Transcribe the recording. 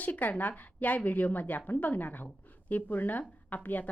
कशी करणार या व्हिडिओमध्ये आपण बघणार आहोत. ही पूर्ण आपली आता.